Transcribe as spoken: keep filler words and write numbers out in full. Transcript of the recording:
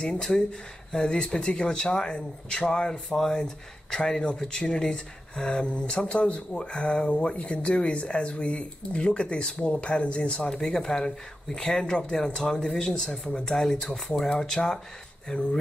Into uh, this particular chart and try to find trading opportunities. Um, sometimes uh, what you can do is, as we look at these smaller patterns inside a bigger pattern, we can drop down a time division, so from a daily to a four hour chart, and